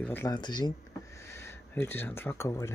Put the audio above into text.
Wat laten zien. Ruud is aan het wakker worden.